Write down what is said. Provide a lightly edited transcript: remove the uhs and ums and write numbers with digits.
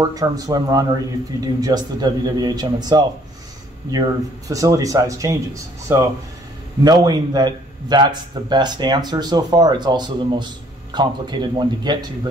Short-term swim run, or if you do just the WWHM itself, your facility size changes. So knowing that that's the best answer so far, it's also the most complicated one to get to.